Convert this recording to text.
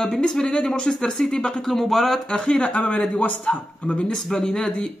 بالنسبة لنادي مانشستر سيتي بقيت له مباراة أخيرة أمام نادي ويست هام. أما بالنسبة لنادي